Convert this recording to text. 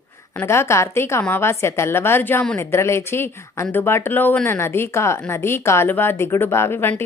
అనగా కార్తీక అమావాస్య తెల్లవారుజాము నిద్రలేచి అందుబాటులో ఉన్న నదీ, కాలువ, దిగుడు బావి వంటి